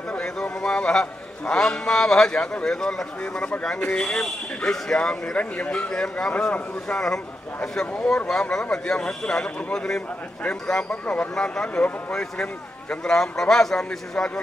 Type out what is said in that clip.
వేదో మమావహ మామావహ జాత వేదో లక్ష్మీమనపగామినీం యస్యాం నిరణ్యం విందేం కామస్వం పురుషానహం అశ్వపూర్వాం రథమధ్యాం హస్తినాథ ప్రబోధినీం శ్రీం తాం పద్మవర్ణాంతాం యోపపోయశ్రీం చంద్రాం ప్రభాసాం నిశిసాజ.